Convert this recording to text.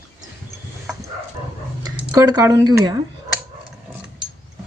कड काढून घेऊया.